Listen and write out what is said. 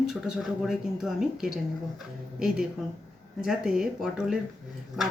ছোট ছোট করে কিন্তু আমি কেটে নেব। এই দেখুন, যাতে পটলের।